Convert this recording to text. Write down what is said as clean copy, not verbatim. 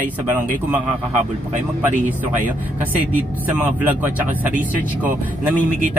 Sa barangay kung makakahabol pa kayo, magparehistro kayo. Kasi dito sa mga vlog ko at saka sa research ko, namimigay